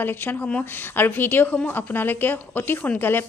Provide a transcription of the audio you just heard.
কালেকশ্যনসমূহ আৰু ভিডিঅ'সমূহ আপোনালোকে অতি সোনকালে।